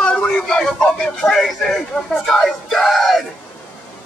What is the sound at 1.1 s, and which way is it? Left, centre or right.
Speech, centre.